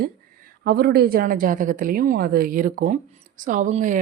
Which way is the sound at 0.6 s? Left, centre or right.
Right.